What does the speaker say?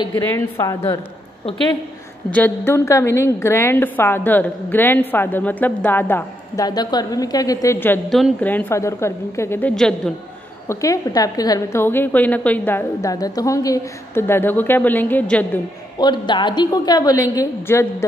Grandfather. Okay, जद्दुन का meaning grandfather, grandfather मतलब दादा। दादा को अरबी में क्या कहते हैं? जद्दुन। ग्रैंडफादर को अरबी में क्या कहते हैं? जद्दुन। ओके बेटा, आपके घर में तो हो गए कोई ना कोई दादा तो होंगे, तो दादा को क्या बोलेंगे? जद्दुन। और दादी को क्या बोलेंगे?